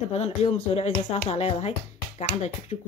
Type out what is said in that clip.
Badan ciyo ma soo dhacaysa, saasaa leedahay gacanta jugjug.